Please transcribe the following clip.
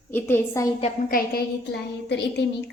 इथे साहित्य आपण काय काय घेतलं आहे, तर इथे मी